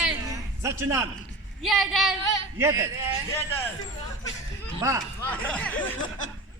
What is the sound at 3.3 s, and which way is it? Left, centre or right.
Speech, centre.